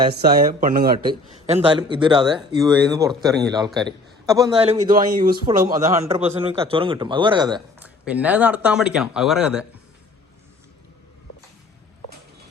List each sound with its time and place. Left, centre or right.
0.1 s speech: right
1.5 s speech: right
5.5 s speech: centre